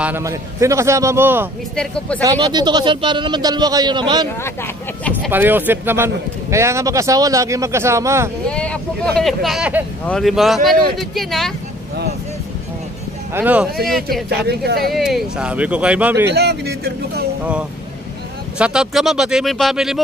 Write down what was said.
Naman. Sino kasama mo? Mister ko po sa Sama dito kasi para naman dalawa kayo naman. Pare Joseph naman. Kaya nga mag-asawa, lagi magkasama. Eh, apo ko. Oh, di ba? Malunod yan, ha? Ano? Sa YouTube, sabi ko sa'yo eh. Sabi ko kay ma'am eh. Kailangan, in-interview ka. Oh. Oo. Shout out ka ma'am, batiin mo yung family mo.